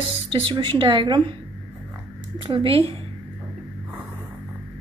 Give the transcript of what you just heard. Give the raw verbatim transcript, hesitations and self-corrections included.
Distribution diagram, it will be.